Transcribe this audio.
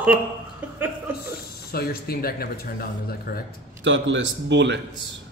So your Steam Deck never turned on, is that correct? Douglas Bullet.